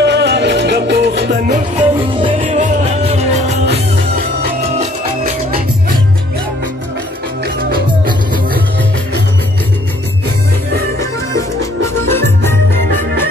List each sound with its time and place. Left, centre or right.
0.0 s music: right
1.5 s music: right
7.4 s music: right
11.0 s music: centre